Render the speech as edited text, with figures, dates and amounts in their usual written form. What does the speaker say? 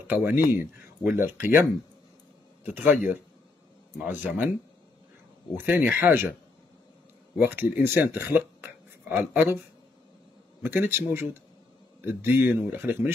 القوانين ولا القيم تتغير مع الزمن. وثاني حاجة، وقت اللي الإنسان تخلق على الأرض ما كانتش موجودة الدين والأخلاق.